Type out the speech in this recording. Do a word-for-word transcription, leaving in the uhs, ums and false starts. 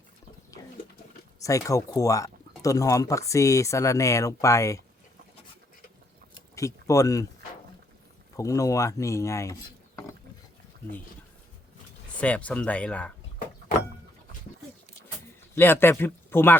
ใส่ข้าวคั่วต้นหอมผักชีสะระแหน่ลงไป พริกป่น ผงนัวนี่ไง นี่ แซ่บส่ำใดล่ะ แล้วแต่ผู้มัก